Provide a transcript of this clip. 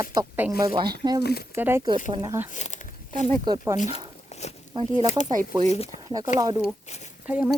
ตกแต่งบ่อยๆให้จะได้เกิดผลนะคะ ถ้าไม่เกิดผล บางทีเราก็ใส่ปุ๋ยแล้วก็รอดู ถ้ายังไม่